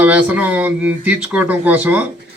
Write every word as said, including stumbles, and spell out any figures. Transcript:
వ్యసనం తీర్చుకోవటం కోసం.